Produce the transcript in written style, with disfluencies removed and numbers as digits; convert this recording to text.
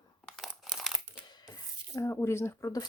У різних продавців.